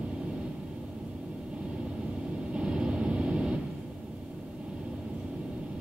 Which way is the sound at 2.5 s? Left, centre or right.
Centre.